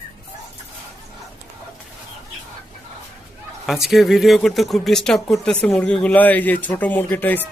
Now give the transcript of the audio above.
আজকে ভিডিও করতে খুব ডিস্টার্ব করতেছে মুরগিগুলা। এই যে ছোট মুরগিটা।